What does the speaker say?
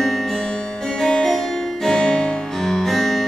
(no speech)